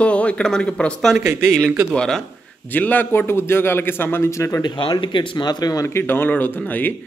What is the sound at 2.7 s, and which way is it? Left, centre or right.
A man's voice, left.